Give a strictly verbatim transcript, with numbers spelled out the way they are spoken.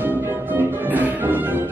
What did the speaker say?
(no speech)